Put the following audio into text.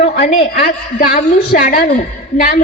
અને આ ગામનું, શાળાનું નામ.